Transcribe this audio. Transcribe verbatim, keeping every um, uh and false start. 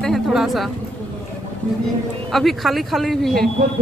हैं थोड़ा सा, अभी खाली खाली भी है।